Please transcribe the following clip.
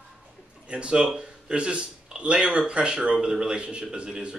And so there's this layer of pressure over the relationship as it is.